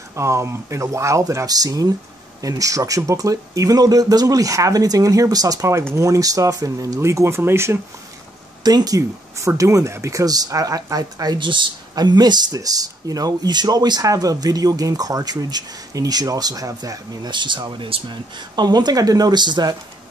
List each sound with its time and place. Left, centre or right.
0.1 s speech: right
8.6 s speech: right
11.3 s speech: right
11.9 s speech: right
17.3 s speech: right